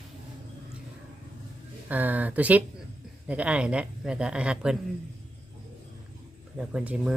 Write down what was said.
ตุชิด แล้วก็อ้ายแหละ แล้วก็อ้ายฮักเพิ่น เพิ่นว่าเพิ่นสิเมื